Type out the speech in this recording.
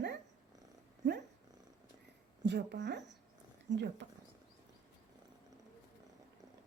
ना? झोपा, झोपा.